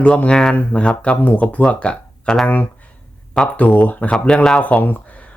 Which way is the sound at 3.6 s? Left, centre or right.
Left.